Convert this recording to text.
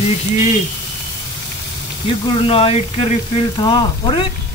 देखिए ये ग्रेनाइट का रिफिल था। अरे।